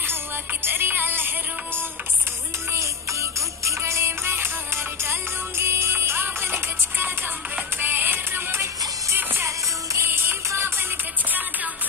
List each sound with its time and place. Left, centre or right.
0.0 s music: right
2.7 s music: right
10.0 s music: right
11.2 s music: right